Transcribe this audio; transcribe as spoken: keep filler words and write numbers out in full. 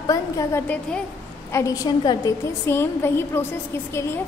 अपन क्या करते थे, एडिशन करते थे। सेम वही प्रोसेस किसके लिए?